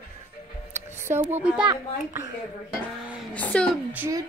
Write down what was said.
So we'll be back. So Jude.